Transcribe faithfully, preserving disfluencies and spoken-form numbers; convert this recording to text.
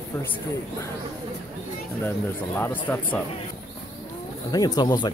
First gate. And then there's a lot of steps up. I think it's almost like